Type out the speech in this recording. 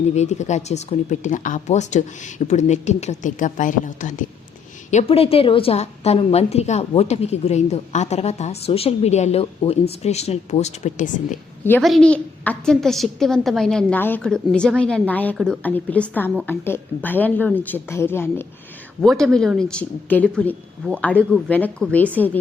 వేదికగా చేసుకుని పెట్టిన ఆ పోస్ట్ ఇప్పుడు నెట్టింట్లో తెగ వైరల్ అవుతోంది. ఎప్పుడైతే రోజా తను మంత్రిగా ఓటమికి గురైందో ఆ తర్వాత సోషల్ మీడియాలో ఓ ఇన్స్పిరేషనల్ పోస్ట్ పెట్టేసింది. ఎవరిని అత్యంత శక్తివంతమైన నాయకుడు, నిజమైన నాయకుడు అని పిలుస్తాము అంటే భయంలో నుంచి ధైర్యాన్ని, ఓటమిలో నుంచి గెలుపుని, ఓ అడుగు వెనక్కు వేసేది.